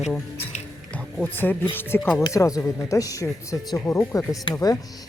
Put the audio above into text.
Так, оце більш цікаво. Зразу видно, да, що це цього року якесь нове.